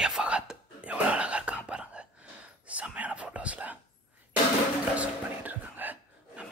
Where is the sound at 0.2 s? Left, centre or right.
Centre.